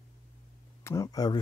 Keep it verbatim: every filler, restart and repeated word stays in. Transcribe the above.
Yep, everything.